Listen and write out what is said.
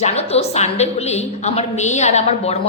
জানো তো, সানডে হলেই আমার মেয়ে আর আমার বড়।